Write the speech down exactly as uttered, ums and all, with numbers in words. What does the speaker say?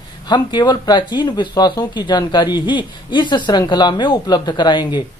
हम केवल प्राचीन विश्वासों की जानकारी ही इस श्रृंखला में उपलब्ध कराएंगे।